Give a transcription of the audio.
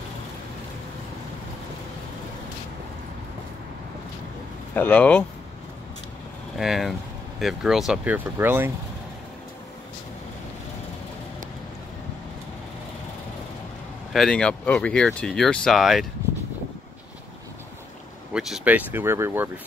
Hello. And they have grills up here for grilling. Heading up over here to your side, which is basically where we were before.